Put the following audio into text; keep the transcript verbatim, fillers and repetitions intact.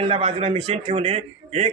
बाजूला मिशीन ठेवणे हे.